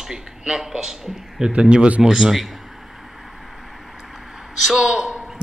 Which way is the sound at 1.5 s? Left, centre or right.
Right.